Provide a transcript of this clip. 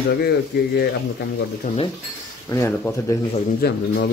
के के आफ्नो काम गर्दैछन् है। अनि हामीले पछाडि देख्न सकिन्छ हाम्रो नवीन।